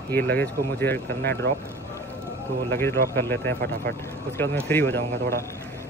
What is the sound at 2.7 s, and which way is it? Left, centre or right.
Speech, centre.